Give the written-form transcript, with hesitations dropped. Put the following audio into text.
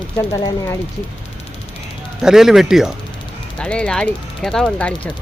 ഉച്ചം തലേനെ അടിച്ച്. തലയിൽ വെട്ടിയോ? തലയിലാടി കിത കൊണ്ട് അടിച്ചത്.